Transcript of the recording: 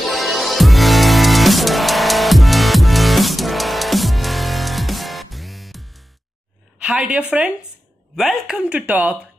Hi dear friends, welcome to Top